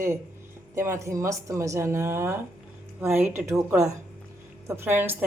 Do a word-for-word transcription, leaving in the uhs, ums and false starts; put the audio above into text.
તેમાંથી મસ્ત મજાના વ્હાઈટ ઢોકળા. તો ફ્રેન્ડ્સ.